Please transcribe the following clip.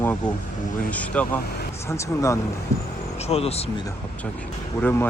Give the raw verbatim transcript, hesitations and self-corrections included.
하고 오후엔 쉬다가 산책 나왔는데 추워졌습니다. 갑자기 오랜만에.